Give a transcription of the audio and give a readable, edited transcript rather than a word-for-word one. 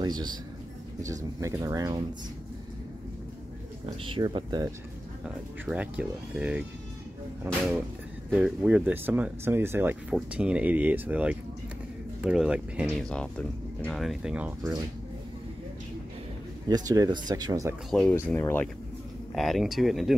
He's just making the rounds. Not sure about that Dracula fig. I don't know. They're weird that some of these say like 14.88, so they're like literally like pennies off. They're not anything off really. Yesterday this section was like closed and they were like adding to it, and it didn't